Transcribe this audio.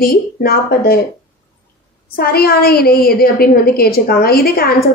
40. சரியான இணை எது அப்படின்னு வந்து கேட்டிருக்காங்க. இதுக்கு ஆன்சர்.